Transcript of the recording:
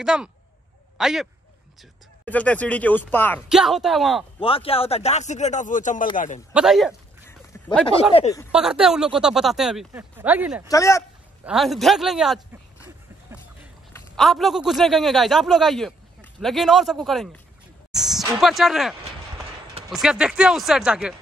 एकदम आइए। चलते हैं सीढ़ी के उस पार। क्या होता है वहाँ? वहाँ क्या होता है? Dark secret of Chambal garden. बताइए भाई, पकड़ते हैं उन लोग को तब बताते हैं। अभी है कि नहीं? चलिए। हाँ, देख लेंगे आज। आप लोग को कुछ नहीं कहेंगे गाइस, आप लोग आइए, लेकिन और सबको करेंगे। ऊपर चढ़ रहे हैं, उसके बाद देखते हैं उस साइड जाके।